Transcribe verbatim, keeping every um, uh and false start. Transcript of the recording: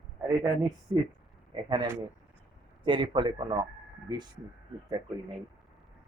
আর এটা নিশ্চিত এখানে আমি চেরি ফলে কোনো বিষ মিক্সচার করি নাই।